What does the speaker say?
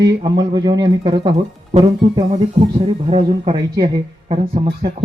अंमलबजावणी आम्ही करत आहोत, परंतु त्यामध्ये खूप सारी भर अजून करायची आहे, कारण समस्या खूप.